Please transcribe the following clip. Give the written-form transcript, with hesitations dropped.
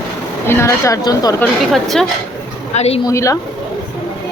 এনারা চারজন তরকা রুটি খাচ্ছে, আর এই মহিলা।